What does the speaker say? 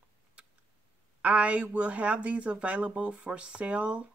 I will have these available for sale.